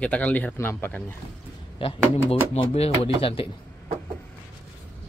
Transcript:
Kita akan lihat penampakannya. Ya, ini mobil bodi cantik nih.